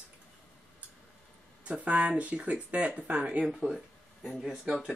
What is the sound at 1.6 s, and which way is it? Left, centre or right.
Speech, right.